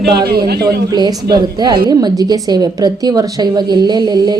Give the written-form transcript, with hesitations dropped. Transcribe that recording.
ಬಾವಿ ಅಂತ ಒಂದು ಪ್ಲೇಸ್ ಬರುತ್ತೆ, ಅಲ್ಲಿ ಮಜ್ಜಿಗೆ ಸೇವೆ ಪ್ರತಿ ವರ್ಷ. ಇವಾಗ ಎಲ್ಲೆಲ್ಲಿ.